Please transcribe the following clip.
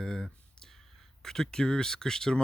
Kütük gibi bir sıkıştırma.